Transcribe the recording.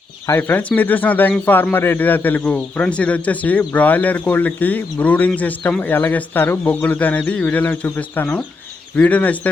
Hi friends, మీరు చూస్తున్న young farmer ఎడిదా Telugu. Friends, ఇది వచ్చేసి బ్రాయిలర్ కోళ్ళకి బ్రూడింగ్ సిస్టమ్ ఎలాగిస్తారు బొగ్గులతో అనేది ఈ వీడియోలో చూపిస్తాను. వీడియో నచ్చితే